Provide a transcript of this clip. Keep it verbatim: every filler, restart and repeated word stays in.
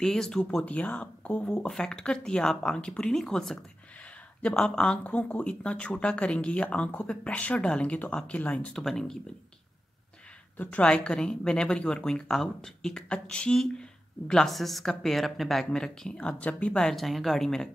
तेज़ धूप होती है, आपको वो अफेक्ट करती है, आप आंखें पूरी नहीं खोल सकते। जब आप आंखों को इतना छोटा करेंगे या आंखों पे प्रेशर डालेंगे तो आपकी लाइंस तो बनेंगी बनेंगी। तो ट्राई करें whenever you are going out, एक अच्छी ग्लासेस का पेयर अपने बैग में रखें। आप जब भी बाहर जाएं, गाड़ी में रखें।